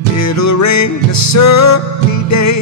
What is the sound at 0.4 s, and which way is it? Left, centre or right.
Music, left.